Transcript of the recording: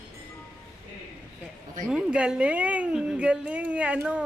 Okay. Galing, galing, ano.